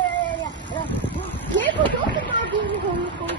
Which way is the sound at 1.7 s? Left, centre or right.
Centre.